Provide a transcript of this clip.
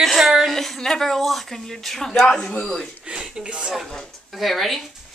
Your turn. Never walk when you're drunk. Not in the mood. Okay, ready?